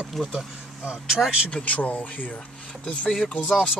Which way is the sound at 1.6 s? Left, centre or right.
Left.